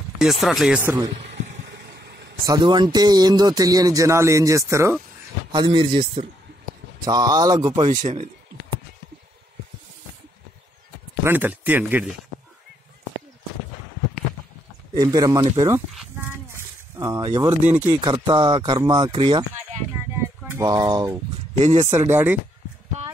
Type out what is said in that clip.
చేస్తారు అట్లా చేస్తారు మీరు. చదువు అంటే ఏందో తెలియని జనాలు ఏం చేస్తారో అది మీరు చేస్తారు. చాలా గొప్ప విషయం ఇది. రండి తల్లి, తీయండి గేట్ తీయండి. ఏం పేరమ్మా నీ పేరు? ఎవరు దీనికి కర్త కర్మ క్రియ? వావ్, ఏం చేస్తారు డాడీ?